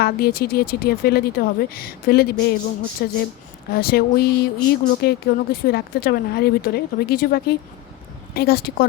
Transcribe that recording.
পা দিয়ে ছিটিয়ে ছিটিয়ে ফেলে দিতে হবে, ফেলে দিবে। এবং হচ্ছে যে সে ওই ইগুলোকে কোনো কিছুই রাখতে চাবে না হাঁড়ির ভিতরে। তবে কিছু পাখি এই কাজটি করে।